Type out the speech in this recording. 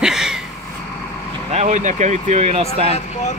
Nehogy nekem itt jöjjön aztán.